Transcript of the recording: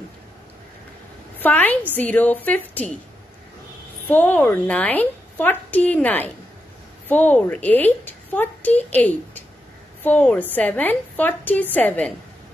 50 50, 49 49, 48 48, 47 47.